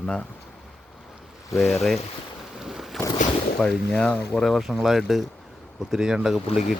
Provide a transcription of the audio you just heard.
വേറെ കഴിഞ്ഞ കുറേ വർഷങ്ങളായിട്ട് ഒത്തിരി ഞണ്ടൊക്കെ പുള്ളിക്ക്.